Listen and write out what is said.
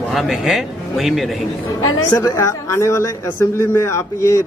वहाँ में है, वहीं में रहेंगे। सर, आने वाले असेंबली में आप ये